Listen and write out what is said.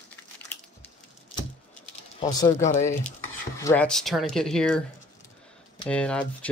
Also got a Ratz tourniquet here, and I've